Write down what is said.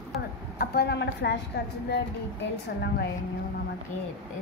അപ്പോൾ നമ്മുടെ flash കാർഡ്സിന്റെ details എല്ലാം കഴിഞ്ഞു. നമുക്ക്.